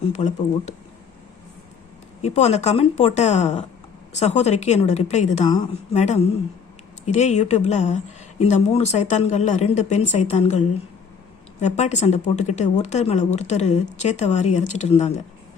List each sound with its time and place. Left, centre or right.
0.0 s speech: left
2.2 s speech: left